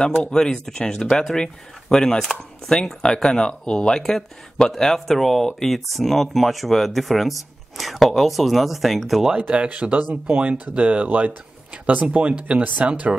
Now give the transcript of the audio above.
Very easy to change the battery, very nice thing. I kind of like it, but after all, it's not much of a difference. Oh, also another thing, the light actually doesn't point, the light doesn't point in the center.